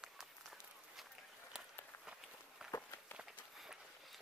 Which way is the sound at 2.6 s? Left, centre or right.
Centre.